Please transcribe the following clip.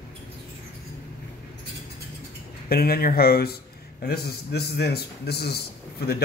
Bending in your hose, and this is for the